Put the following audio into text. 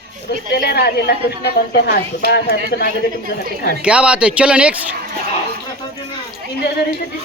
रुसलेल्या राधेला कृष्ण म्हणतो हास, बाळासाहेबांचं नाव घेते तुमच्यासाठी खास. क्या बात है. चलो, नेक्स्ट. इंद्रधनुष्य.